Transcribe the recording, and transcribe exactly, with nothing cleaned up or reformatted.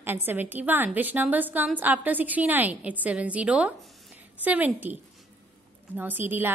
and seventy-one. Which numbers comes after sixty-nine? It's seven zero seventy. Now see the last.